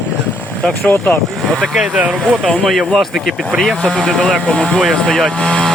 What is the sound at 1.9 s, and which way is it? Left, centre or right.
Speech, right.